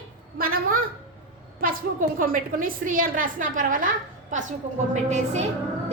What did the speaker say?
మనము పసుపు కుంకుమ పెట్టుకుని శ్రీ అని రాసిన పర్వాలా, పసుపు కుంకుమ పెట్టేసి.